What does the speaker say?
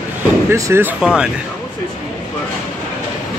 This is fun.